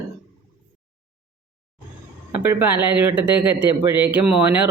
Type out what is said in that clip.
അപ്പോൾ പാലാരിവട്ടത്തേക്ക് എത്തിയപ്പോഴേക്കും മോന്.